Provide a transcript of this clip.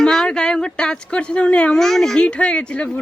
মার গায়ে আমাকে টাচ করছে না, মানে এমন মানে হিট হয়ে গেছিল।